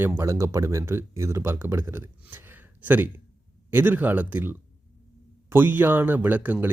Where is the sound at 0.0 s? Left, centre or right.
Right.